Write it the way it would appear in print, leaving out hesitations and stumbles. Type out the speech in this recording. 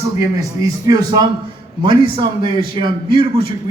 Yemesini istiyorsam Manisa'mda yaşayan 1,5